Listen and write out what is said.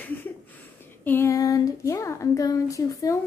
And yeah, I'm going to film.